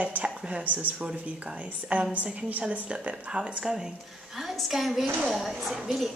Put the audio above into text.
Tech rehearsals for all of you guys. So can you tell us a little bit about how it's going? Oh, it's going really well. It's really